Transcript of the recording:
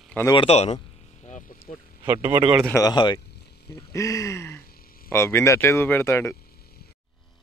మందు కొడతావా నువ్వు? పొట్టు పొట్టు కొడతాడు బాబాయ్. బిందె అట్లే చూపెడతాడు.